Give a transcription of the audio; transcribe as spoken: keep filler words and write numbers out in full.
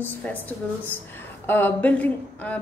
Festivals, uh, building uh,